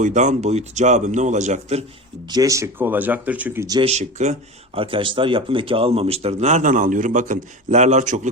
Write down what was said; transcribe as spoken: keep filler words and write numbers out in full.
Boydan boyut, cevabım ne olacaktır? C şıkkı olacaktır. Çünkü C şıkkı arkadaşlar yapım eki almamıştır. Nereden anlıyorum? Bakın, lerler çokluk.